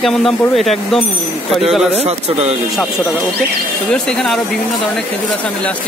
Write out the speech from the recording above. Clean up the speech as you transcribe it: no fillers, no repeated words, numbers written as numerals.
কেমন দাম পড়বে? এটা একদম খয়েরি কালারের, 700 টাকা কেজি। 700 টাকা। ওকে, তো ভিউয়ার্স এখানে আরো বিভিন্ন ধরনের খেজুর আছে, আমি লাস্টে।